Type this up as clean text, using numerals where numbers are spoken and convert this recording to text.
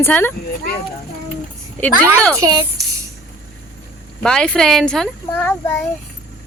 అను. ఇది చూడు, bye friends అను. Bye.